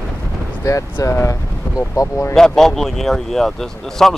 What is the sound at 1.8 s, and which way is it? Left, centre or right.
Speech, left.